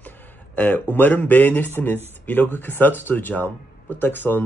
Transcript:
Umarım beğenirsiniz. Vlogu kısa tutacağım. Mutlaka.